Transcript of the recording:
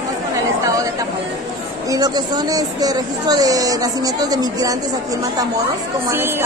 Con el estado de Tamaulipas. Y lo que son registro de nacimientos de migrantes aquí en Matamoros, ¿cómo han estado?